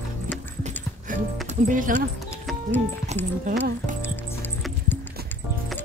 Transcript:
Ang bilis lang na. Uy, ang ganda.